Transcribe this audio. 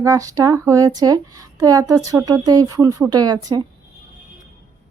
গাছটা হয়েছে, তো এত ছোটতেই ফুল ফুটে গেছে।